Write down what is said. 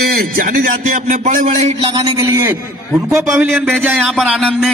जाने जाते हैं अपने बड़े बड़े हिट लगाने के लिए, उनको पवेलियन भेजा यहाँ पर आनंद ने।